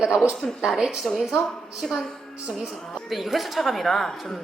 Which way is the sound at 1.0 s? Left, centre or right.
Centre.